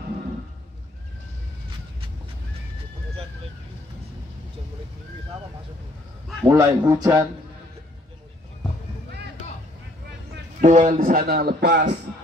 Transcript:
Mulai hujan. Duel di sana lepas.